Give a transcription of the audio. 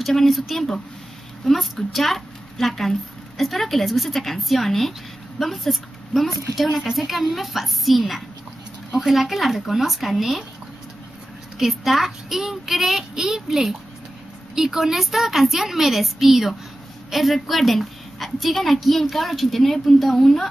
Escuchaban en su tiempo. Vamos a escuchar la canción. Espero que les guste esta canción, ¿eh? Vamos a escuchar una canción que a mí me fascina. Ojalá que la reconozcan, ¿eh? Que está increíble. Y con esta canción me despido. Recuerden, sigan aquí en Cable 89.1.